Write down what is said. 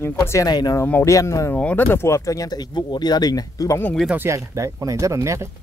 Nhưng con xe này nó màu đen, nó rất là phù hợp cho anh em chạy dịch vụ đi gia đình này, túi bóng còn nguyên theo xe này. Đấy, con này rất là nét đấy.